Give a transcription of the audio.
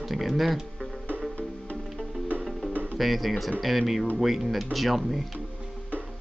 Something in there? If anything, it's an enemy waiting to jump me.